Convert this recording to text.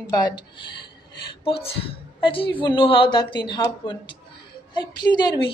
Bad. But I didn't even know how that thing happened. I pleaded with